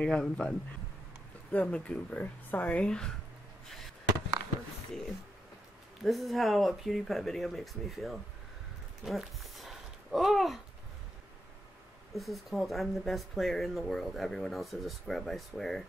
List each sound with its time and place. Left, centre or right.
0.0 s speech: centre
1.5 s speech: left
2.8 s speech: centre
3.7 s a sound: centre
6.0 s speech: centre
9.0 s a sound: centre
12.1 s speech: centre